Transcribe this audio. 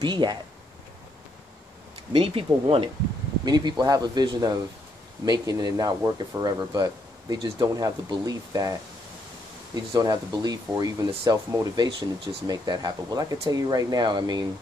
Be at. Many people want it. Many people have a vision of making it and not working forever, but they just don't have the belief or even the self-motivation to just make that happen. Well, I can tell you right now, I mean,